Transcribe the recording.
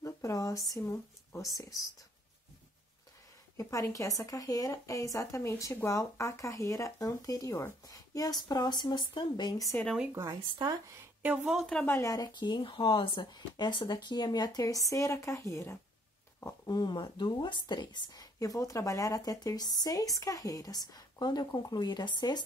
No próximo, o sexto. Reparem que essa carreira é exatamente igual à carreira anterior. E as próximas também serão iguais, tá? Eu vou trabalhar aqui em rosa, essa daqui é a minha terceira carreira. Ó, uma, duas, três. Eu vou trabalhar até ter 6 carreiras. Quando eu concluir a sexta